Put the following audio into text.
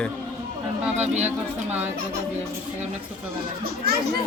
কারণ বাবা বিয়ে করছে, মা এক জায়গায় বিয়ে করছে অনেক ছোটবেলায়।